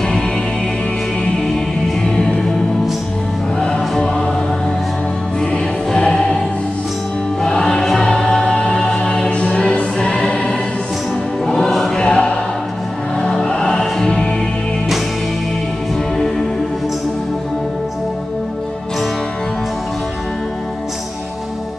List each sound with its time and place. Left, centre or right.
2.1 s music: centre
3.5 s music: left
5.9 s music: centre
7.4 s music: centre
11.7 s choir: centre
12.0 s music: centre
13.5 s music: centre